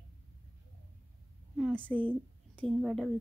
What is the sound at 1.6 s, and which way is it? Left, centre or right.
A woman's voice, centre.